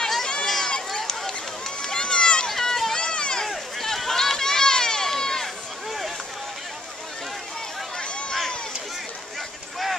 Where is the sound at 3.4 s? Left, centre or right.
Centre.